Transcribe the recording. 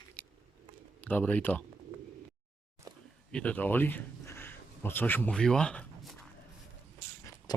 Dobre i to. Idę do Oli, bo coś mówiła. Co?